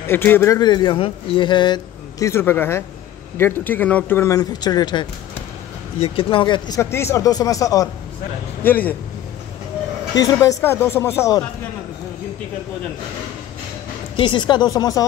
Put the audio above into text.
एक तो ये ब्रेड भी ले लिया हूँ, ये है 30 रुपये का है। डेट तो ठीक है, 9 अक्टूबर मैन्युफैक्चर डेट है। ये कितना हो गया इसका? 30 और 2 समोसा और। ये लीजिए 30 रुपये इसका, 2 समोसा और। 30 इसका, 2 समोसा।